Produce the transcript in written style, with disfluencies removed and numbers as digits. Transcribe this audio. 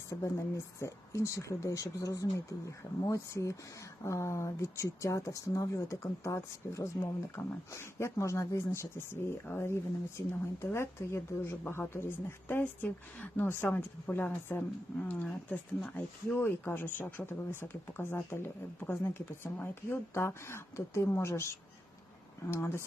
Себе на місце інших людей, щоб зрозуміти їх емоції, відчуття та встановлювати контакт з співрозмовниками. Як можна визначити свій рівень емоційного інтелекту? Є дуже багато різних тестів. Ну, саме таке популярне — це тести на IQ, і кажуть, що якщо у тебе високі показники по цьому IQ, то ти можеш.